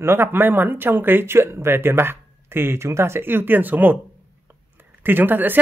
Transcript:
Nó gặp may mắn trong cái chuyện về tiền bạc thì chúng ta sẽ ưu tiên số 1. Thì chúng ta sẽ xét.